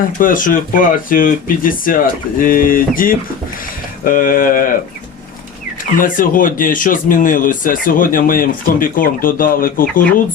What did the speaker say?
Першою партією 50 діб. На сьогодні що змінилося? Сьогодні ми їм в комбікорм додали кукурудзу.